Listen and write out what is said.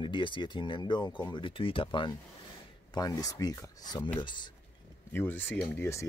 The DS18 them don't come with the tweeter pan the speaker, so I just use the same DS18.